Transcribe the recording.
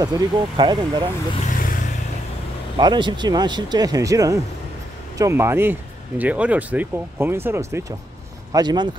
받아들이고 가야 된다라는 겁니다. 말은 쉽지만 실제 현실은 좀 많이 이제 어려울 수도 있고 고민스러울 수도 있죠. 하지만.